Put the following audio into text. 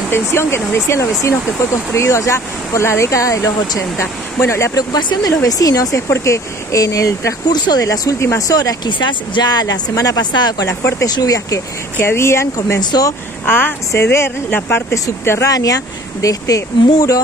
Contención que nos decían los vecinos que fue construido allá por la década de los 80. Bueno, la preocupación de los vecinos es porque en el transcurso de las últimas horas, quizás ya la semana pasada con las fuertes lluvias que habían, comenzó a ceder la parte subterránea de este muro.